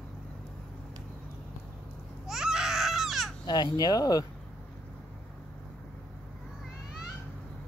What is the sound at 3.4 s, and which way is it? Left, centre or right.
Speech, left.